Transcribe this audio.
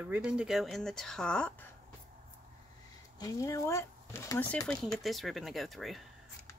Ribbon to go in the top. And you know what? Let's see if we can get this ribbon to go through.